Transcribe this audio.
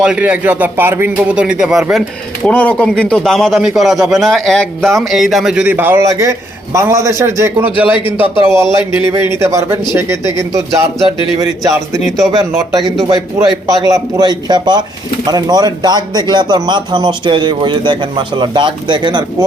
কোয়ালিটির একজন আপনার পারবিন কবুতর নিতে পারবেন। কোনো রকম কিন্তু দামাদামি করা যাবে না, এক দাম। এই দামে যদি ভালো লাগে বাংলাদেশের যে কোনো জেলায় কিন্তু আপনারা অনলাইন ডেলিভারি নিতে পারবেন। সেক্ষেত্রে কিন্তু যার যার ডেলিভারি চার্জ দিয়ে নিতে হবে। আর নটটা কিন্তু ভাই পুরাই পাগলা, পুরাই খেপা, মানে নরের ডাক দেখলে আপনার মাথা নষ্ট হয়ে যাবে। ওই যে দেখেন মাশাআল্লাহ ডাক দেখেন আর।